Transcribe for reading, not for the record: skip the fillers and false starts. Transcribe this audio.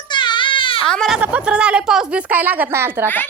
आम्हाला आता पत्र झालंय, पाऊस बीस काय लागत नाही आलं तर आता.